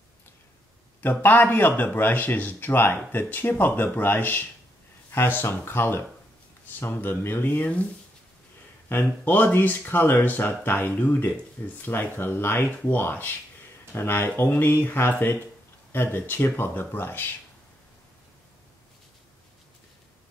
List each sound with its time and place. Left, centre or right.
1.0 s speech: left